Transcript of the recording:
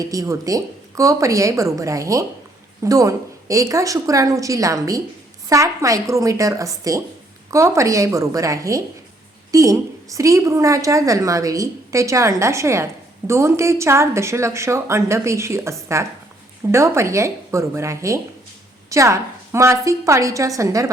होते. क पर्याय बरोबर आहे. 2. एका शुक्राणूची लांबी 60 मायक्रोमीटर असते. क पर्याय बरोबर आहे. 3. स्त्री भ्रूणाच्या जन्मावेळी त्याच्या अंडाशयात 2 ते 4 दशलक्ष अंडपेशी असतात. ड पर्याय बरोबर आहे. 4. मासिक पाळीच्या संदर्भात.